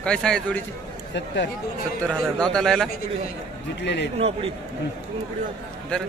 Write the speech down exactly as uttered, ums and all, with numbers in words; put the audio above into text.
काय सांगायचं जोडीची? सत्तर. सत्तर हजार. दाताला याला? जुटलेले. दर.